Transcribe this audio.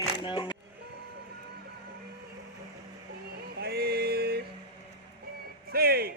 5, 6.